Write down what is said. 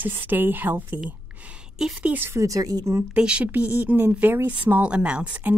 To stay healthy. If these foods are eaten, they should be eaten in very small amounts and